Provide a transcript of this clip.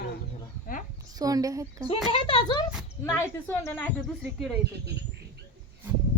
हा? सोंडे आहेत का? सोंडे आहेत अजून? नाही, ते सोंडे नाही, ते दुसरी किड येत होती.